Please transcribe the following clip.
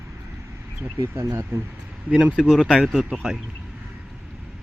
Lapitan natin. Hindi naman siguro tayo tutukain.